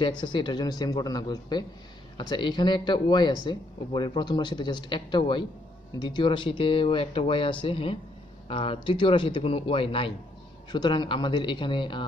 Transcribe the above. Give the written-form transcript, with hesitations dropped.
X আছে, এটার জন্য সেম ঘটনা ঘটবে। আচ্ছা, এখানে একটা ওয়াই আছে, উপরের প্রথম রাশিতে জাস্ট একটা ওয়াই, দ্বিতীয় রাশিতেও একটা ওয়াই আছে, হ্যাঁ, আর তৃতীয় রাশিতে কোনো ওয়াই নাই। সুতরাং আমাদের এখানে